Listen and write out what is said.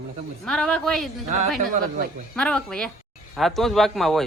મને ખબર છે. મારો વાક હોય જ નહીં, તમારા ભાઈનો જ વાક હોય. મારો વાક હોય. હા, તું જ વાકમાં હોય.